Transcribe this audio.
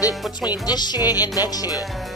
Between this year and next year.